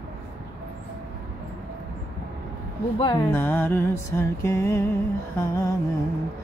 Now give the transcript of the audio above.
모발. 나를 살게 하는.